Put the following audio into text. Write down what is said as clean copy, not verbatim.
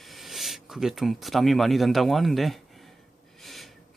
그게 좀 부담이 많이 된다고 하는데.